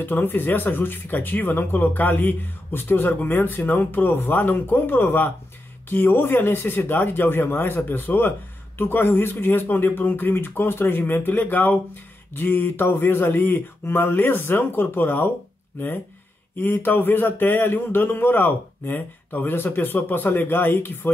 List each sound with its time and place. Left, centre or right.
0.0 s speech: left
16.5 s speech: left